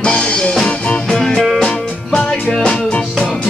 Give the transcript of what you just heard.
My girl, my girl.